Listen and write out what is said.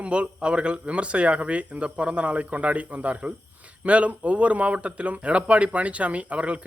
போல் அவர்கள் விமர்சையாகவே இந்த பிறந்த நாளை கொண்டாடி வந்தார்கள். மேலும் ஒவ்வொரு மாவட்டத்திலும் எடப்பாடி பழனிசாமி அவர்கள்.